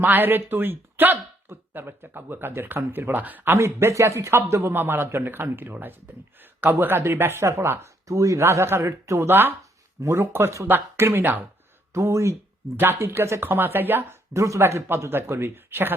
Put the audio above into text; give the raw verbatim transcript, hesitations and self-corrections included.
মায়ের তুই চদ কুত্তার বাচ্চা কাবুয়া কাদের খানকির ফোড়া, আমি বেঁচে আছি সব দেবো মা মারার জন্য খানকির ফোড়া এসে কাবুয়া কাদের ব্যবসার ফোড়া, তুই রাজাকারের চোদা, মূর্খ চোদা ক্রিমিনাল, তুই জাতির কাছে ক্ষমা চাইয়া দ্রুত ব্যাকে পদত্যাগ করবি। শেখ।